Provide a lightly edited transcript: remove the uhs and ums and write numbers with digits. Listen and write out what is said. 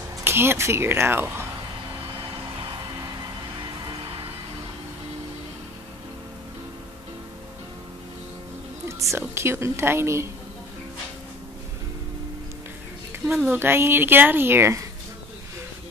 Can't figure it out. It's so cute and tiny. Come on, little guy, you need to get out of here.